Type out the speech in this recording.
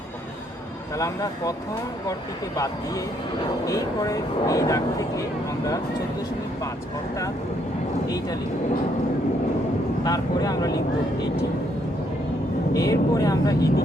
তাহলে আমরা প্রথম ঘরটিকে বাদ দিয়ে এরপরে এই দাগ থেকে আমরা 14.5 অর্থাৎ এইটা লিখব, তারপরে আমরা লিখব এটি, এরপরে আমরা এদিক।